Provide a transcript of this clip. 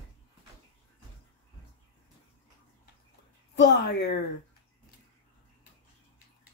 Fire!